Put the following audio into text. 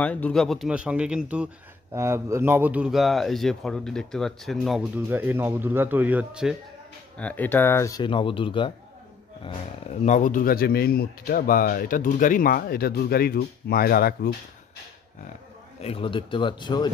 দুর্গা প্রতিমার সঙ্গে কিন্তু নবদুর্গা, এই যে ফটোটি দেখতে পাচ্ছেন নবদুর্গা, এই নবদুর্গা তৈরি হচ্ছে। এটা সেই নবদুর্গা, নবদুর্গা যে মেইন মূর্তিটা, বা এটা দুর্গারই মা, এটা দুর্গারই রূপ, মায়ের আর এক রূপ। এগুলো দেখতে পাচ্ছ।